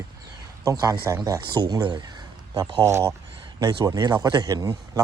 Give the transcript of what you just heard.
ต้องการแสงแดดสูงเลย แต่พอในส่วนนี้เราก็จะเห็น